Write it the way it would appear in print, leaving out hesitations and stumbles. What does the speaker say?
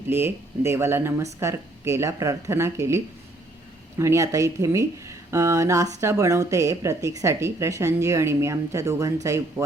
आहे. देवाला नमस्कार केला, प्रार्थना केली आणि आता इथे मी नाश्ता बनवते प्रतीकसाठी. प्रशांतजी आणि मी, आमच्या दोघांचाही उपवास.